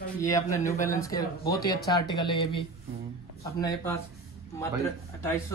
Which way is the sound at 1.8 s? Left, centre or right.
Centre.